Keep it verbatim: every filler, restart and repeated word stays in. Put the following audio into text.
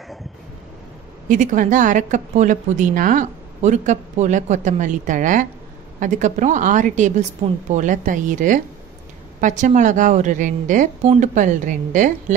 இதுக்கு வந்து அரை கப் போல் புதினா, ஒரு கப் போல் கொத்தமல்லி தழை, அதுக்கப்புறம் ஆறு டேபிள் ஸ்பூன் போல் தயிர், பச்சை மிளகா ஒரு ரெண்டு, பூண்டு பல் ரெண்டு.